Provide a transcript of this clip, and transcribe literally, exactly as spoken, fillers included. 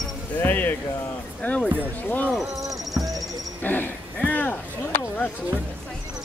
There you go. There we go. Slow. Yeah, slow. That's it.